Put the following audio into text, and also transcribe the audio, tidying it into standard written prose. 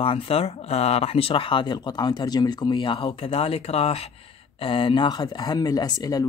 Panther. راح نشرح هذه القطعة ونترجم لكم إياها، وكذلك راح ناخذ أهم الأسئلة.